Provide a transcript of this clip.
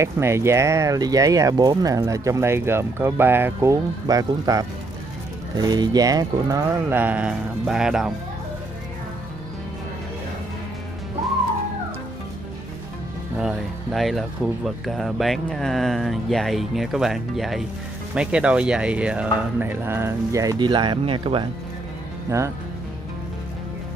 Này giá giấy A4 nè, là trong đây gồm có 3 cuốn, 3 cuốn tập, thì giá của nó là 3 đồng. Rồi đây là khu vực bán giày nha các bạn, giày, mấy cái đôi giày này là giày đi làm nha các bạn. Đó.